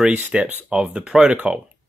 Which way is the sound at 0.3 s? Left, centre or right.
Centre.